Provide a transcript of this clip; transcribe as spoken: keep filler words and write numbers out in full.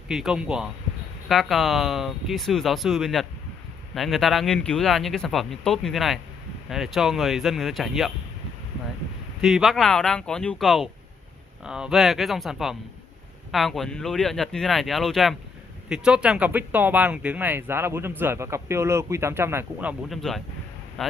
Kỳ công của các uh, kỹ sư, giáo sư bên Nhật. Đấy, người ta đã nghiên cứu ra những cái sản phẩm như tốt như thế này. Đấy, để cho người dân người ta trải nghiệm. Đấy. Thì bác nào đang có nhu cầu uh, về cái dòng sản phẩm hàng của nội địa Nhật như thế này thì alo cho em. Thì chốt cho em cặp Victor ba đồng tiếng này giá là bốn trăm rưỡi và cặp Pioneer Q tám trăm này cũng là bốn trăm rưỡi. Đấy.